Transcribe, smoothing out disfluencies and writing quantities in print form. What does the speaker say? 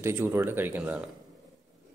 ചൂടോടെ കഴിക്കേണ്ടതാണ്.